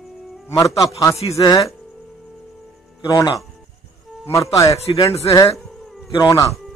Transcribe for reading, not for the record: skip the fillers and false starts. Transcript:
मरता फांसी से है कोरोना, मरता एक्सीडेंट से है कोरोना।